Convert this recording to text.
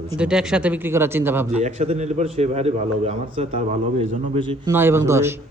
দুটো একসাথে বিক্রি করার চিন্তা ভাবনা। যে একসাথে নিলে পরে সে ভাইয়েরই ভালো হবে, আমার চেয়ে তার ভালো হবে, এই জন্য বেশি। 9 এবং 10।